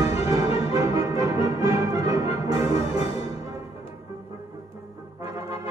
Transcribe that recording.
(no speech)